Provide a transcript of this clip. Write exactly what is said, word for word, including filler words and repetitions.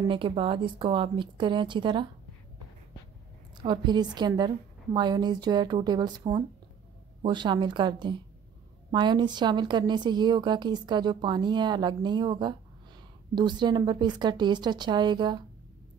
करने के बाद इसको आप मिक्स करें अच्छी तरह और फिर इसके अंदर मायोनीज़ जो है to table spoon वो शामिल कर दें। मायोनीज़ शामिल करने से ये होगा कि इसका जो पानी है अलग नहीं होगा। दूसरे नंबर पे इसका टेस्ट अच्छा आएगा।